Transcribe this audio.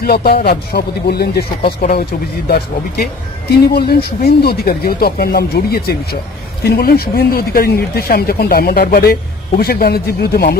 লতা রাজ্য সভাপতি বললেন যে শোকজ করা হয়েছে অভিজিৎ দাস ববিকে। তিনি বললেন শুভেন্দু অধিকারী, যেহেতু আপনার নাম জড়িয়েছে এই বিষয়ে, তিনি বললেন শুভেন্দু অধিকারীর নির্দেশে আমি যখন ডায়মন্ড হারবারে অভিষেক ব্যানার্জির বিরুদ্ধে মামলা